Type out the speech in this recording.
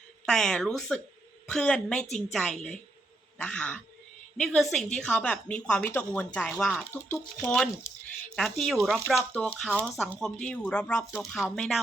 แต่รู้สึกเพื่อนไม่จริงใจเลย นะคะ นี่คือสิ่งที่เขาแบบมีความวิตกกังวลใจว่าทุกๆคน นะที่อยู่รอบๆตัวเขาสังคมที่อยู่รอบๆตัวเขาไม่น่า